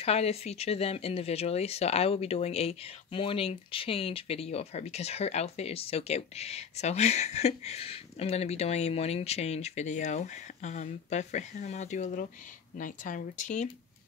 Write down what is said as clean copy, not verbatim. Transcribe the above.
Try to feature them individually, so I will be doing a morning change video of her because her outfit is so cute. So I'm going to be doing a morning change video, but for him I'll do a little nighttime routine.